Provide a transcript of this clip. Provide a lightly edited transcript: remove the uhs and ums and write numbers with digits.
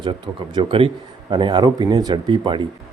જથ્થો કબજો કરી અને આરોપીને ઝડપી પાડી.